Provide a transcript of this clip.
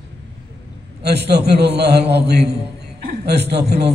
Astaghfirullahalazim. Astaghfirullah.